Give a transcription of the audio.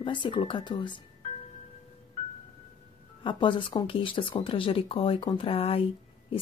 Versículo 14. Após as conquistas contra Jericó e contra Ai, e